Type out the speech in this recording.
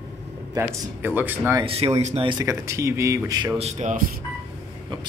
It looks nice. Ceiling's nice. They got the TV, which shows stuff. Oops.